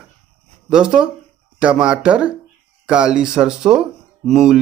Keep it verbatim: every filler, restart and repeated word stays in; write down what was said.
दोस्तों टमाटर, काली सरसों, मूली।